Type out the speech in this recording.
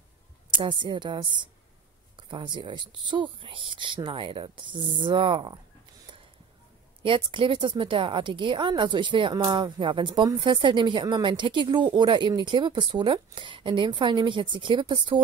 Dass ihr das quasi euch zurechtschneidet. So. Jetzt klebe ich das mit der ATG an. Also ich will ja immer, ja, wenn es Bomben festhält, nehme ich ja immer meinen Tacky Glue oder eben die Klebepistole. In dem Fall nehme ich jetzt die Klebepistole.